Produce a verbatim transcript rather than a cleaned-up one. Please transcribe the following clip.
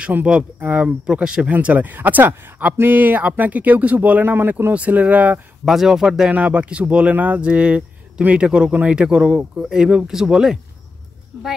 সম্ভব প্রকাশ্যে ভ্যান চালায়। আচ্ছা, আপনি আপনাকে কেউ কিছু বলে না? মানে কোনো ছেলেরা বাজে অফার দেয় না বা কিছু বলে না যে তুমি এটা করো কোনো এটা করো, এইভাবে কিছু বলে? ভাই।